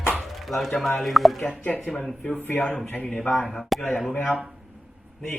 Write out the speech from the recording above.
เราจะมารีวิว gadget ที่มันเฟี้ยวๆที่ผมใช้อยู่ในบ้านครับคืออะไรอยากรู้ไหมครับ นี่